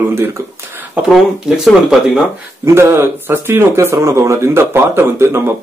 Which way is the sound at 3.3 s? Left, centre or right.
Right.